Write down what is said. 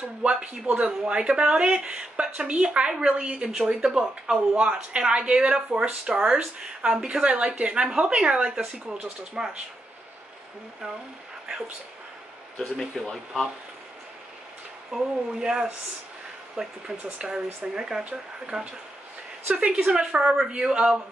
What people didn't like about it, but to me, I really enjoyed the book a lot, and I gave it a 4 stars because I liked it, and I'm hoping I like the sequel just as much. No, I hope so. Does it make your leg pop? Oh, yes. Like the Princess Diaries thing. I gotcha. I gotcha. So thank you so much for our review of